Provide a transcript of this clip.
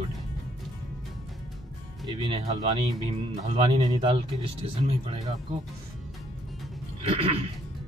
ये भी नहीं, हल्द्वानी नैनीताल के स्टेशन में ही पड़ेगा आपको।